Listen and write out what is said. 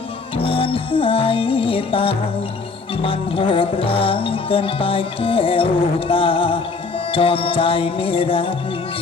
เหมือนให้ตาย มันโหดร้ายเกินไปแก้วตา จอมใจไม่รัก